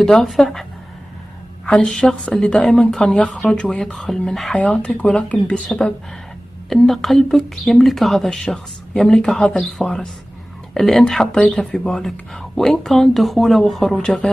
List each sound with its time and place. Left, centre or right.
0.0 s speech: centre
1.7 s speech: centre
4.6 s speech: centre
6.7 s speech: centre